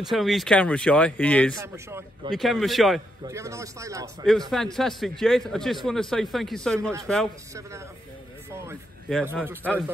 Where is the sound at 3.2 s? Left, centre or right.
Centre.